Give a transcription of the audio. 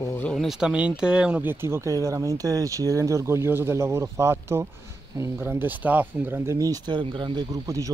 Onestamente è un obiettivo che veramente ci rende orgoglioso del lavoro fatto, un grande staff, un grande mister, un grande gruppo di giocatori.